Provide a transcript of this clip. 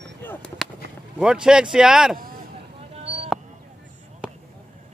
Good six यार।